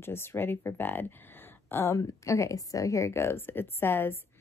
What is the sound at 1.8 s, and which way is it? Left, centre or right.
Speech, left.